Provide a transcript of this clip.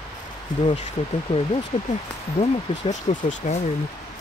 ДОС, что такое ДОС? Это дом офицерского состава или